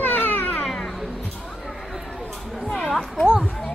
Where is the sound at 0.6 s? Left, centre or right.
Centre.